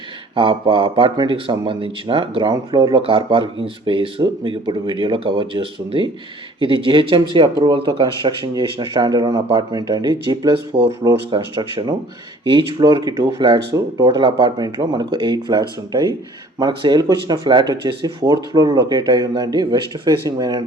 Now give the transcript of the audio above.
ఆ అపార్ట్మెంట్కి సంబంధించిన గ్రౌండ్ ఫ్లోర్లో car parking space మీకు ఇప్పుడు వీడియోలో కవర్ చేస్తుంది. ఇది జిహెచ్ఎంసీ అప్రూవల్తో కన్స్ట్రక్షన్ చేసిన స్టాండర్డ్ అపార్ట్మెంట్ అండి. G+4 floors construction. Each ఫ్లోర్కి two flats. Total అపార్ట్మెంట్లో మనకు ఎయిట్ ఫ్లాట్స్ ఉంటాయి. మనకు సేల్కి వచ్చిన ఫ్లాట్ వచ్చేసి fourth floor locate అయి ఉందండి. West facing main.